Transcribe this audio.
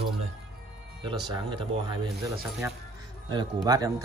Hôm đây rất là sáng, người ta bo hai bên rất là sắc nét. Đây là củ bát em.